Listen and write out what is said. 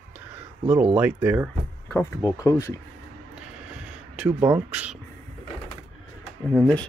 Little light there. Comfortable, cozy. Two bunks. And then this